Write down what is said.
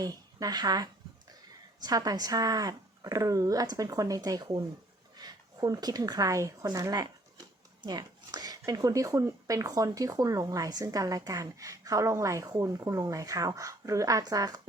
นะคะ ชาวต่างชาติ หรืออาจจะเป็นคนในใจคุณ คุณคิดถึงใครคนนั้นแหละ เนี่ย เป็นคนที่คุณหลงไหลซึ่งกันและกัน เขาหลงไหลคุณ คุณหลงไหลเขา หรืออาจจะ